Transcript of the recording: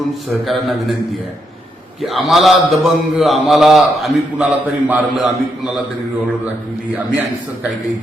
सहकाऱ्यांना विनंती आहे की आम्हाला दबंग, आम्हाला आम्ही कुणाला तरी मारलं, आम्ही कुणाला तरी रिव्हॉल्वर दाखवली, आम्ही असं काही काही.